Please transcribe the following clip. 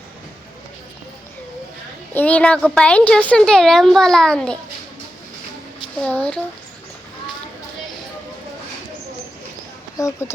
ఇది నాకు పైన చూస్తుంటే రెయిన్బోలా ఉంది. ఎవరు?